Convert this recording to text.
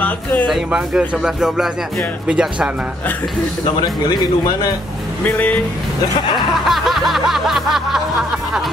Seimbangkeun 11 12 nya. Bijaksana. Lamun rek milih indung mana? Milih.